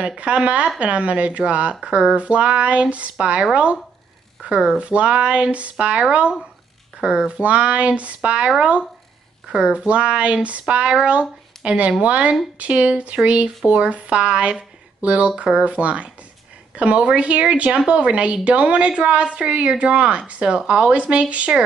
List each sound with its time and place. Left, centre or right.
0.0 s speech: right
4.7 s speech: right